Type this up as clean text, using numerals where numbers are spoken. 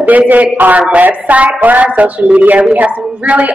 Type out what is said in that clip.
Visit our website or our social media. We have some really